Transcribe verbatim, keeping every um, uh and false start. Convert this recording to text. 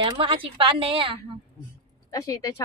Mà anh chị bán đấy à? Đó là.